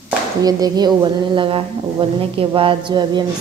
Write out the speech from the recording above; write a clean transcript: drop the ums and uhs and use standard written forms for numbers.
तो ये देखिए उबलने लगा है। उबलने के बाद जो अभी हम।